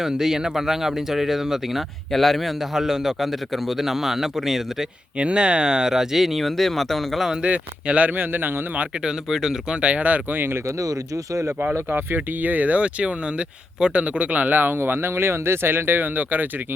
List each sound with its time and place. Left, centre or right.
0.0 s a man's voice: centre
5.1 s a man's voice: right; by 7.3 s centre
7.4 s speech: right
9.0 s a man's voice: centre
9.8 s speech: right
11.6 s speech: right
16.1 s speech: right